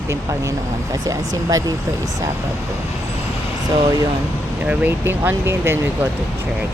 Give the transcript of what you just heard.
Ating Panginoon. Kasi ang simba dito is Sabado. So, yun. You're waiting only and then we go to church.